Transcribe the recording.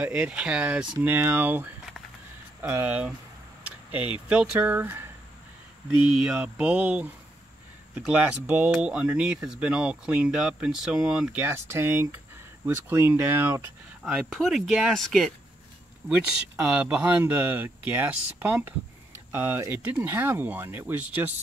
It has now a filter. The bowl, the glass bowl underneath has been all cleaned up and so on. The gas tank was cleaned out. I put a gasket which behind the gas pump. It didn't have one. It was just